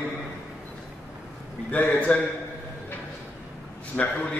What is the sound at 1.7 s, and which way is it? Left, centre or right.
Speech, left.